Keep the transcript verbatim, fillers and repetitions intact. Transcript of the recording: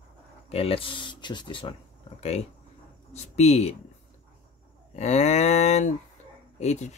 Okay, let's choose this one. Okay, speed and eighty-three.